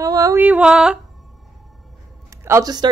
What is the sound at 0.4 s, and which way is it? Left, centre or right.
Speech, right.